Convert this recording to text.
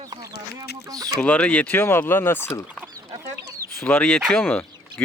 Suları yetiyor mu abla? Nasıl? Suları yetiyor mu?